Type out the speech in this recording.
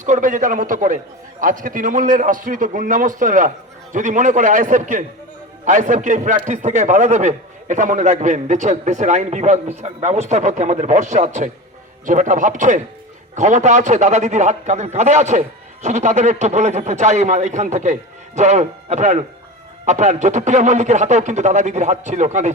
করবে যে তার মতো করে। আজকে তৃণমূলের আশ্রিত গুন্ডামস্তানরা যদি মনে করে আইএসএফকে এই প্র্যাকটিস থেকে বাধা দেবে, এটা মনে রাখবেন, দেশের আইন বিভাগ ব্যবস্থার প্রতি আমাদের ভরসা আছে। যে বেটা ভাবছে ক্ষমতা আছে, দাদা দিদির হাত তাদের কাঁধে আছে, শুধু তাদের একটু বলে যেতে চাই এইখান থেকে যে আপনার জ্যোতিপ্রিয় মল্লিকের হাতেও কিন্তু দাদা দিদির হাত ছিল, কাঁধে।